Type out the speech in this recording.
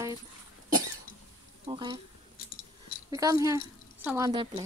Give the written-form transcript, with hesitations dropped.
Okay. We come here. Some other place.